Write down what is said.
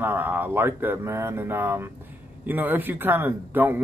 I like that, man. And you know, if you kind of don't